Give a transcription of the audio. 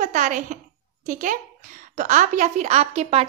बता रहे हैं, ठीक है। तो आप या फिर आपके पार्टनर।